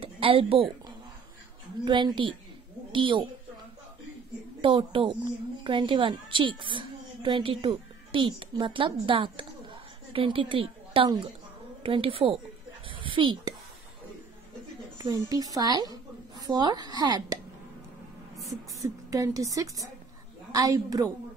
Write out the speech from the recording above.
Elbow. 20 toe, toto. 21 cheeks. 22 teeth मतलब दांत. 23 tongue. 24 feet. 25 for hat. 26 eyebrow.